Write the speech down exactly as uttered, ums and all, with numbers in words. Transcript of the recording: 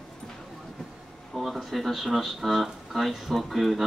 お待たせいたしました。快速。